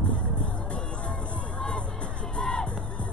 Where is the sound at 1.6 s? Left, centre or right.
Left.